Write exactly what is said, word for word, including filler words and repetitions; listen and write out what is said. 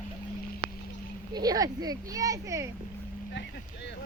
কি হয়েছে, কি হয়েছে?